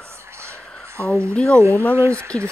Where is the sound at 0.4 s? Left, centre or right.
Right.